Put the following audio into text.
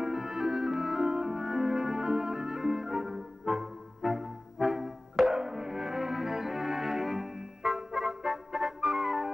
(no speech)